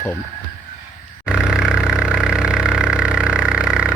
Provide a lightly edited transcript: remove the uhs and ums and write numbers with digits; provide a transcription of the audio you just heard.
ผม